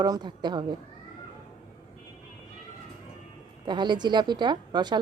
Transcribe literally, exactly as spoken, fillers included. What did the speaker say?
গরম থাকতে হবে, তাহলে জিলাপিটা রসালো।